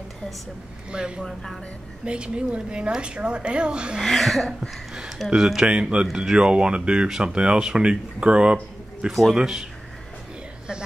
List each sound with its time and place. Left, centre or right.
0.9 s speech: centre
1.2 s speech: centre
2.0 s speech: centre
4.0 s speech: centre
4.6 s a sound: centre
5.3 s speech: centre
6.0 s speech: centre
6.3 s speech: centre
9.1 s speech: centre
9.4 s speech: centre